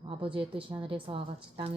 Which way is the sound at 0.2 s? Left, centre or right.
Right.